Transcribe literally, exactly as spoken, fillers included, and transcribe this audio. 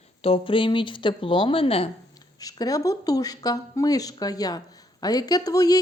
То прийміть в тепло мене. Шкряботушка, мишка я. А яке твоє